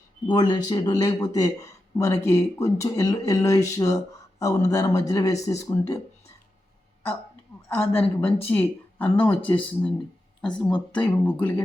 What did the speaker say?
Golden shade లేకపోతే మనకి కొంచెం ఎల్లోయిష్ ఉన్న దాని మధ్యలో వేసేసుకుంటే దానికి మంచి అందం వచ్చేస్తుందండి. అసలు మొత్తం ఇప్పుడు ముగ్గులకి.